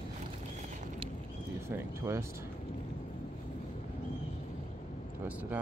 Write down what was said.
What do you think? Twist? Twist it out.